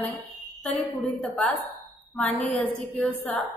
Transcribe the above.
नाही, तरी पुढील तपास माननीय SDPO.